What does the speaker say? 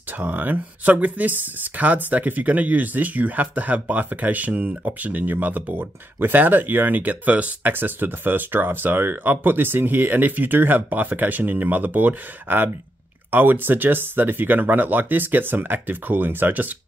Time. So with this Cardstack, if you're going to use this, you have to have bifurcation option in your motherboard. Without it, you only get first access to the first drive. So I'll put this in here, and if you do have bifurcation in your motherboard, I would suggest that if you're going to run it like this, get some active cooling. So just